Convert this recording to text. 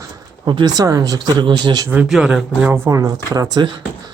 Obiecałem, że któregoś dnia się wybiorę, jak będę miał wolne od pracy.